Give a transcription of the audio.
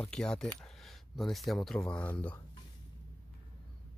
Occhiate non ne stiamo trovando.